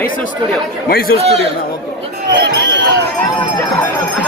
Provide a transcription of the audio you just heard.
Mysuru studio. Mysuru studio, okay.